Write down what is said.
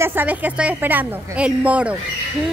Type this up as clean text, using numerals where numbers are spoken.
¿Sabes qué estoy esperando? El moro.